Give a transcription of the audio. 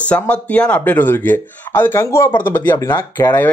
செமத்தியான update வந்திருக்கு. அது கங்குவா படத்தை பற்றி அப்படின்னா கிடையவே.